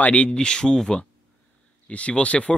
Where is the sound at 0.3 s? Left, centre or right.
Left.